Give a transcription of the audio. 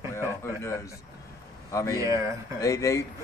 Well, who knows? I mean, Yeah. They.